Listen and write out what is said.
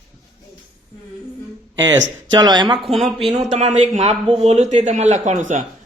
S. ચલો, એમાં ખૂણો પી નું તમારે એક માપ બોલું તે તમારે લખવાનું છે.